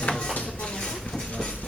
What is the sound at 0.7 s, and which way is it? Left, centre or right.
Train, centre.